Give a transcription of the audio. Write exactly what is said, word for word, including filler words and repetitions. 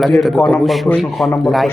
লাগে তবে ক নম্বর অবশ্যই প্রশ্ন, খ নম্বর। লাইক।